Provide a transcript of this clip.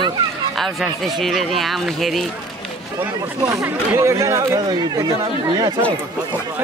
अब स्वास्थ्य शिविर यहाँ आउँदाखेरि। यहाँ छ।